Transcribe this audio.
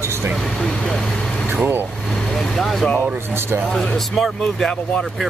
Interesting. Cool. So, motors and stuff. It's a smart move to have a water.